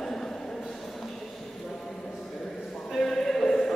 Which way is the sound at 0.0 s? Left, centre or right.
Centre.